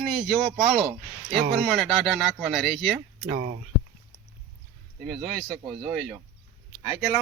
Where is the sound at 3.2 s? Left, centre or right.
Right.